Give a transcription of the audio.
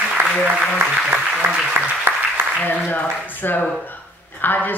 They are wonderful, wonderful. And so I just